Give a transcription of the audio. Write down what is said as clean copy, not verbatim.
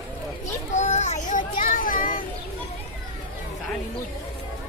Niko, ayo jalan.